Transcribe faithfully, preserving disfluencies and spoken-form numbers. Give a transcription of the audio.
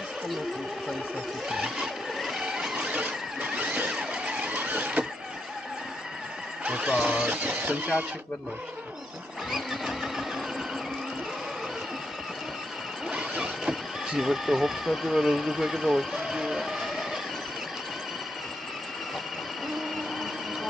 Tam ne, ta nic nechytne. No tak, centáček vedle ještě. Ty vole, to hopsne, ty vole, do vzduchu, jak je to lehký, ty vole.